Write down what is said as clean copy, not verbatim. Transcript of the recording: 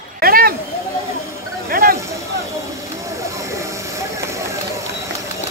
Madam, madam.